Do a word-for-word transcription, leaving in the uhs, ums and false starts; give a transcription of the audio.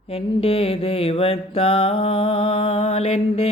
എന്റെ ദൈവത്താൽ എന്റെ.